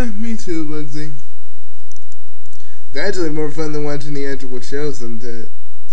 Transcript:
Me too, Bugsy. It's actually more fun than watching the actual show sometimes.